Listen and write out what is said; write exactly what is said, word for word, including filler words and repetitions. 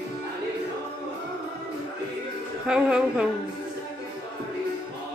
Ho, ho, ho.